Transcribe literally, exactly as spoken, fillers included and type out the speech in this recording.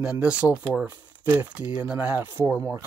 And then this sold for fifty, and then I have four more.